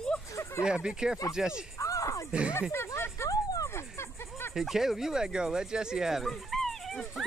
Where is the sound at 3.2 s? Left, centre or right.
Left.